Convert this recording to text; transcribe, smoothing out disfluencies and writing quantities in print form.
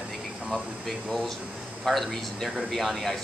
They can come up with big goals, and part of the reason they're going to be on the ice.